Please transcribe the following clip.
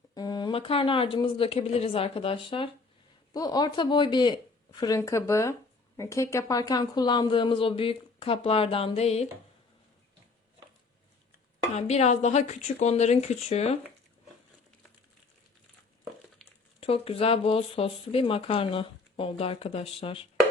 Makarna harcımızı dökebiliriz arkadaşlar. Bu orta boy bir fırın kabı. Kek yaparken kullandığımız o büyük kaplardan değil. Yani biraz daha küçük, onların küçüğü. Çok güzel bol soslu bir makarna oldu arkadaşlar.